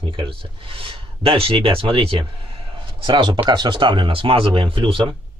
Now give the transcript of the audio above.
Мне кажется. Дальше, ребят, смотрите. Сразу, пока все вставлено, смазываем флюсом.